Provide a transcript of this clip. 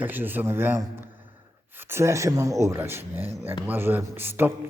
Tak się zastanawiałem, w co ja się mam ubrać, nie? Jak ważę 100.